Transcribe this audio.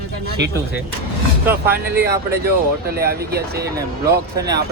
સીટું છે. તો ફાઇનલી આપણે જો હોટલે આવી ગયા છે અને બ્લોગ છે ને આપણે.